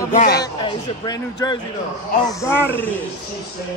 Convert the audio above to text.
Hey, it's a brand new jersey though. Oh God, it is.